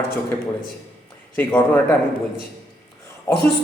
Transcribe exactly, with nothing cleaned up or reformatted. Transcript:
চোখে পড়েছে। সেই ঘটনাটা আমি বলছি। অসুস্থ।